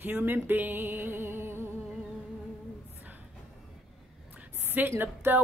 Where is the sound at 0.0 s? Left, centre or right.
Right.